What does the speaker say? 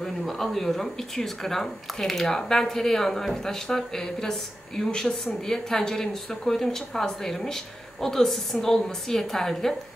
Önüme alıyorum. 200 gram tereyağı. Ben tereyağını arkadaşlar biraz yumuşasın diye tencerenin üstüne koyduğum için fazla erimiş. Oda ısısında olması yeterli.